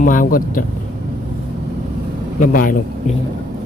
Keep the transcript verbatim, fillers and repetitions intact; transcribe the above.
มาก็จะ ระบายลงนี่ฮะ